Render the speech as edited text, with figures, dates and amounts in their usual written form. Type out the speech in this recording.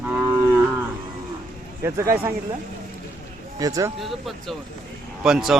याचं काय सांगितलं? याचं 55.